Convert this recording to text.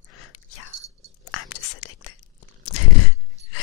Yeah, I'm just addicted.